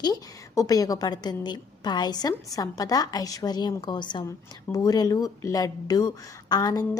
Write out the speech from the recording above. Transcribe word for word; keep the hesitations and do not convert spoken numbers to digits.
ఉపయోగపడుతుంది. పాయసం సంపద, ఐశ్వర్యం కోసం, బూరెలు, లడ్డు ఆనందం.